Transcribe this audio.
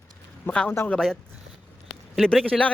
Makaon ta ko gabayad. Ilibre ko sila.